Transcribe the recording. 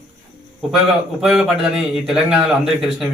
ఉపయోగపడ్డదని ఈ తెలంగాణలో అందరికీ తెలిసిన.